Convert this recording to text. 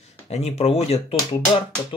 Они проводят тот удар, который